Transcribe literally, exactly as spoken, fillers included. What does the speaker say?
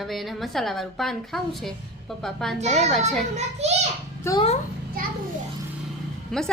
હવે એને મસાલાવાળું પાન ખાવું છે. પપ્પા પાન લઈ આવ્યા છે. તો મસાલા.